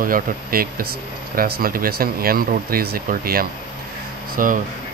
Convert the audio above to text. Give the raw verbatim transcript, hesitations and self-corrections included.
We have to take this cross multiplication, n root three is equal to m. So.